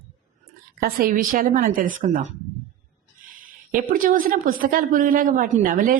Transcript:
కాస్త ఈ విషయాలు మనం తెలుసుకుందాం. ఎప్పుడు చూసినా పుస్తకాలు పురుగులాగా వాటిని నవలే.